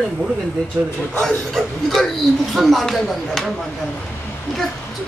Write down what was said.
모르겠는데 저. 아, 이걸 이북선 만장강이라고 만장강. 이게.